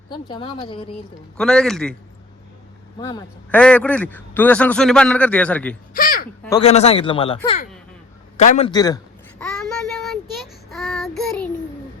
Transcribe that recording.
तुमच्या मामाच्या घरी येईल ते. कोणाच्या गेली ती? मामाच्या. हे, कुठे गेली? तुझ्या संग सोनी भांडण करते यासारखी. हो ना, सांगितलं मला. काय म्हणते रे? मम्मी म्हणते घरी नेऊ.